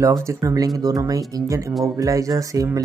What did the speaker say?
Locks देखने को मिलेंगे दोनों में ही, engine immobiliser same.